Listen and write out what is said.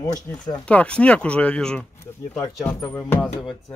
Помощница. Так, снег уже я вижу. Чтоб не так часто вымазываться.